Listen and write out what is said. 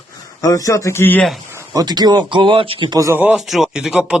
Але все-таки є. Отакі о колочки позагострював і тако.